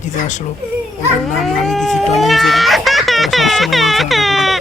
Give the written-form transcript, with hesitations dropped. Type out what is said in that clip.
দিতে আসলো। ওদের নাম আমি দিছি টম এন্ড জেরি। তারা সবসময় এই খেলাটা করে।